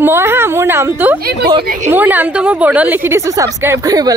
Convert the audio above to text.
মই হা মোৰ নামটো মোৰ বৰ্ডত লিখি দিছো, ছাবস্ক্ৰাইব কৰিবলৈ।